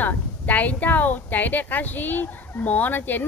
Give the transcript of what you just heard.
Caiv ncauj, caiv dej qab zib, mov no ces.